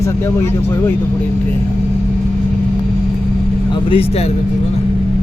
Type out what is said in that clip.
सध्या बघ इथे, बघ इथे पुढे एंट्री आहे. हा ब्रिज तयार करतो ना.